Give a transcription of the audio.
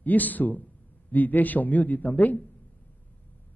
Isso lhe deixa humilde também?